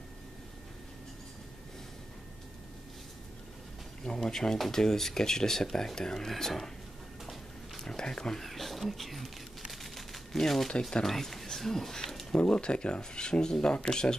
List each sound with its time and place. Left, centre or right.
4.0 s speech: centre
7.8 s a sound: centre
8.5 s speech: centre
9.7 s crumpling: centre
10.8 s speech: centre
12.4 s speech: left